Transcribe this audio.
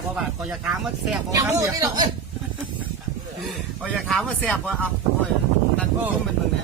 บ่บาดก็อยากถามว่าแซ่บบ่ครับ ก็อยากถามว่าแซ่บบ่เอาโอ้ยท่านผู้ชมเป็นเบิ่งแหน่